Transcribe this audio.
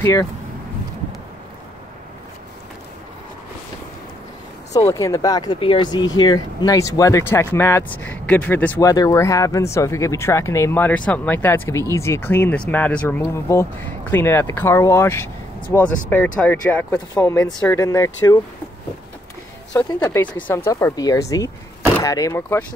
Here. So looking in the back of the BRZ here, nice WeatherTech mats, good for this weather we're having. So if you're gonna be tracking a mud or something like that, it's gonna be easy to clean. This mat is removable. Clean it at the car wash, as well as a spare tire jack with a foam insert in there too. So I think that basically sums up our BRZ. If you had any more questions,